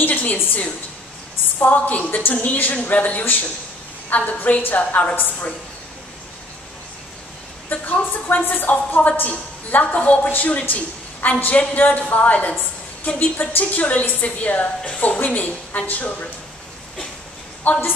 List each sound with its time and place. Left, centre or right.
0.0 s a sound: left
1.6 s a woman's voice: left
7.7 s a woman's voice: left
17.6 s a woman's voice: left